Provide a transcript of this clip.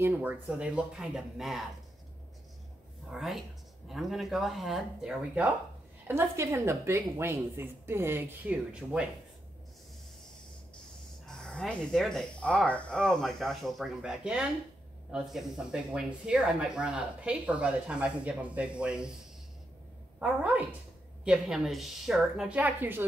Inward so they look kind of mad. All right, and I'm gonna go ahead, there we go. And let's give him the big wings, these big, huge wings. All right, there they are. Oh my gosh, we'll bring them back in. Now let's give him some big wings here. I might run out of paper by the time I can give him big wings. All right, give him his shirt. Now Jack usually